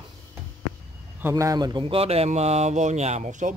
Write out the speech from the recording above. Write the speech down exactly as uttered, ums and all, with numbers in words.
Hôm nay mình cũng có đem vô nhà một số.